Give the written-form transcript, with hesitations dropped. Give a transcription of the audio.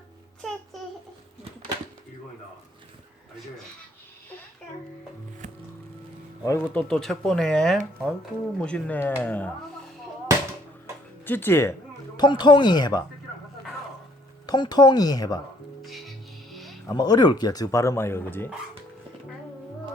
치치. 1번이다. 알지? 아이고 또 책 보네. 아이고 멋있네. 찌찌 통통이 해봐. 통통이 해봐. 아마 어려울 기야 저 발음하기가 그지?